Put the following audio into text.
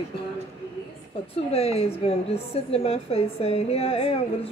For 2 days, been just sitting in my face saying, here I am, what is